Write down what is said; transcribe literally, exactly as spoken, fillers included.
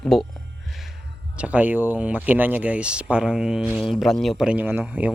Tsaka yung makina niya guys, parang brand new pa rin yung ano, yung